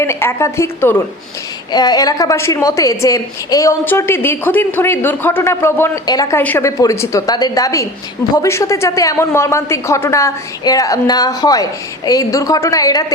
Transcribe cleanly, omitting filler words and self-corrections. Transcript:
একাধিক তরুণ। এলাকাবাসীর মতে যে এই অঞ্চলটি দীর্ঘদিন ধরে দুর্ঘটনা প্রবণ এলাকা হিসেবে পরিচিত। তাদের দাবি, ভবিষ্যতে যাতে এমন মর্মান্তিক ঘটনা না হয়, এই দুর্ঘটনা এড়াতে।